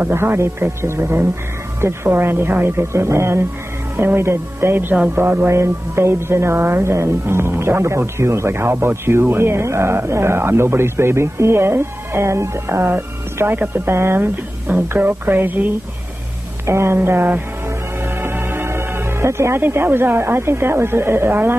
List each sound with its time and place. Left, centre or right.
0.0 s a woman's voice: right
5.5 s a woman's voice: right
16.6 s speech: right
17.6 s music: right
19.6 s a woman's voice: right